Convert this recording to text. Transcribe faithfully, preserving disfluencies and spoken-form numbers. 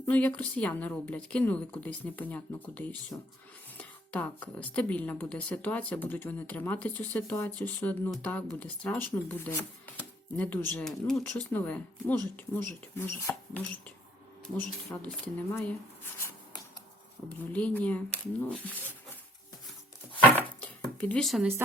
Ну, як росіяни роблять, кинули кудись, непонятно куди, і все. Так, стабільна буде ситуація, будуть вони тримати цю ситуацію все одно, так, буде страшно, буде не дуже, ну, щось нове. Можуть, можуть, можуть, можуть, можуть, радості немає. Обнулення, ну, підвішений стан.